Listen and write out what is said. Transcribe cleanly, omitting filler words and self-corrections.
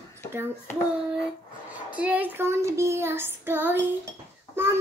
Don't worry. Today's going to be a scary. Mom.